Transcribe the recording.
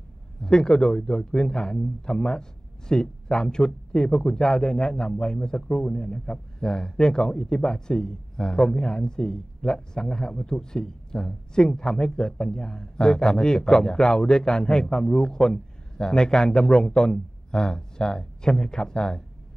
ซึ่งก็โดยพื้นฐานธรรมะ สามชุดที่พระคุณเจ้าได้แนะนำไว้เมื่อสักครู่เนี่ยนะครับ เรื่องของอิทธิบาทสี่พรหมวิหารสี่และสังหวัตถุสี่ ซึ่งทำให้เกิดปัญญาด้วยการที่กล่อมเกลาด้วยการให้ความรู้คนในการดำรงตน ใช่ ใช่ไหมครับ ใช่